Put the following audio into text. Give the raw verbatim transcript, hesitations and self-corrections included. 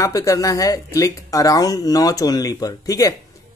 पे करना है click around notch only पर, ठीक है।